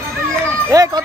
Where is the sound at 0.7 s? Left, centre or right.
Right.